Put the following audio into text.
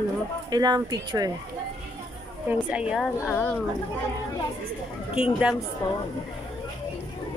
No? Kailangan picture. Thanks, ayan, ang Kingdom Stone.